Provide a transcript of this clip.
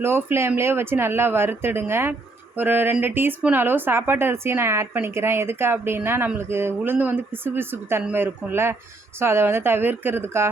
Low ஃப்ளேம்லேயே வச்சு நல்லா வறுத்துடுங்க. ஒரு 2 டீஸ்பூன் அளவு சாப்பாட்டு அரிசியை நான் ஆட் பண்ணிக்கிறேன். எதுக்கு அப்படின்னா நம்மளுக்கு உளுந்து வந்து பிசுபிசுப்பு தன்மை இருக்கும்ல, ஸோ அதை வந்து தவிர்க்கிறதுக்காக.